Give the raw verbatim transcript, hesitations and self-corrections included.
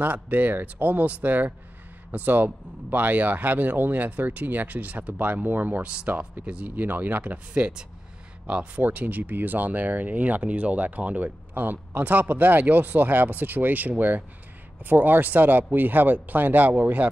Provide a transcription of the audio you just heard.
Not there. It's almost there. And so by uh, having it only at thirteen, you actually just have to buy more and more stuff because you, you know, you're not gonna fit uh, fourteen G P Us on there, and you're not gonna use all that conduit. Um, on top of that, you also have a situation where for our setup, we have it planned out where we have